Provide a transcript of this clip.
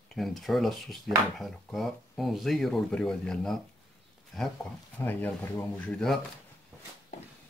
كندفعوا la sauce ديالنا بحال هكا ونزيروا البريوه ديالنا هكا. ها هي البريوه موجودة.